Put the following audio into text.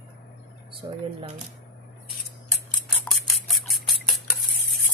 So, yun lang.